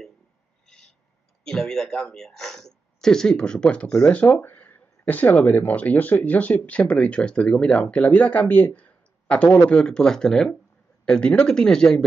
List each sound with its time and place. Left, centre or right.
1.4 s speech: centre
4.1 s speech: left